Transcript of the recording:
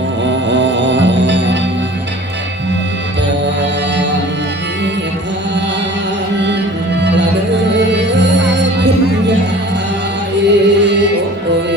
อง บ่มีทาง ละเด้อคุณยายโอ้ย